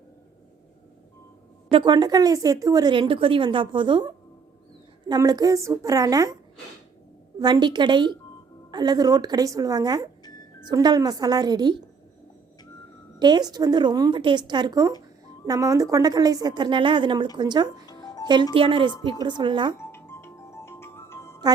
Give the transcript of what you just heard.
இந்த கொண்டக்கடலையை சேர்த்து ஒரு 2 கொதி வந்தால் போதும், நம்மளுக்கு சூப்பரான வண்டிக்கடை அல்லது ரோட்டு கடை சொல்லுவாங்க, சுண்டல் மசாலா ரெடி. டேஸ்ட் வந்து ரொம்ப டேஸ்ட்டாக இருக்கும். நம்ம வந்து கொண்டக்கடலை சேர்த்துறதுனால அது நம்மளுக்கு கொஞ்சம் ஹெல்த்தியான ரெசிபி கூட சொல்லலாம்.